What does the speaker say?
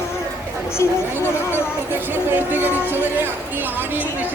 മൂന്ന് വട്ടം പ്രദക്ഷിണം പൂർത്തീകരിച്ചവരെ അഗ്നി ആണിയിൽ.